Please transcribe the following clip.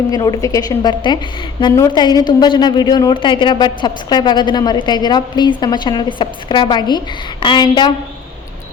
ನಿಮಗೆ ನೋಟಿಫಿಕೇಷನ್ ಬರುತ್ತೆ. ನಾನು ನೋಡ್ತಾ ಇದ್ದೀನಿ, ತುಂಬ ಜನ ವೀಡಿಯೋ ನೋಡ್ತಾ ಇದ್ದೀರಾ, ಬಟ್ ಸಬ್ಸ್ಕ್ರೈಬ್ ಆಗೋದನ್ನು ಮರಿತಾ ಇದ್ದೀರಾ. ಪ್ಲೀಸ್ ನಮ್ಮ ಚಾನಲ್ಗೆ ಸಬ್ಸ್ಕ್ರೈಬ್ ಆಗಿ. ಆ್ಯಂಡ್.